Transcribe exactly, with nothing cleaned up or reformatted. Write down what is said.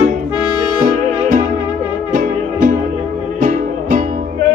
Pero siento que mi alma le grita.